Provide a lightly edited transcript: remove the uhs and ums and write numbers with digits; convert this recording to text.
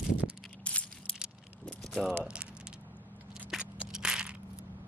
ก็